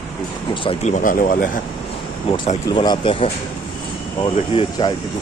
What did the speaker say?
Motorcycle बनाने वाले हैं, मोटरसाइकिल बनाते हैं। और देखिए चाय की।